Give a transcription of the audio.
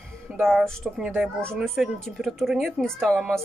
Да, чтоб не дай боже. Но сегодня температуры нет, не стала маску.